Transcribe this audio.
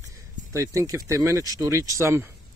But I think if they manage to reach some